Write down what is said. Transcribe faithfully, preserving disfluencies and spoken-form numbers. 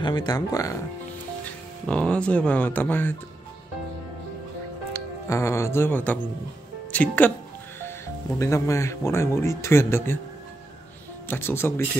Hai mươi tám quả nó rơi vào tầm hai, à, rơi vào tầm chín cân. Một đến năm a, mẫu này mẫu đi thuyền được nhé, đặt xuống sông đi thuyền.